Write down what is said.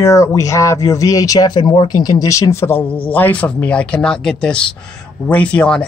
Here we have your VHF in working condition. For the life of me, I cannot get this Raytheon